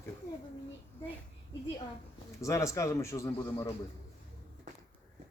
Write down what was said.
Треба мені. Дай, іди, а. Зараз скажемо, що з ним будемо робити.